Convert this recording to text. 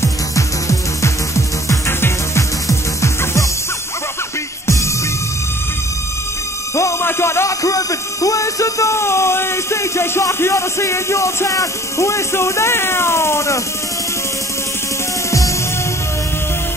Oh my God, Ark Reverend, where's the noise? DJ Sharky Odyssey in your town, whistle down!